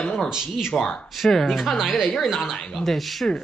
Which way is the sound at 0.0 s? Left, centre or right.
Centre.